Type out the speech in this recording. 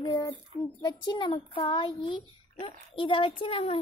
இது வச்சு நம்ம காய், இதை வச்சு நம்ம.